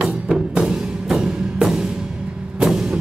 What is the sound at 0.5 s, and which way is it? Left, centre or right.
Music, centre.